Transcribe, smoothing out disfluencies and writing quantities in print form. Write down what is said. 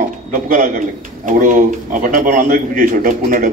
డప్పు కళాకారులకి అప్పుడు మా పట్టాపురం అందరికీ చేసాడు. డప్పు ఉన్న డప్పు.